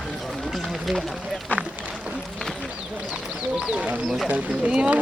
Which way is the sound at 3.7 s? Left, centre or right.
Right.